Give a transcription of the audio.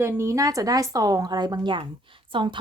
ดือนนี้น่าจะได้ซองอะไรบางอย่างซอง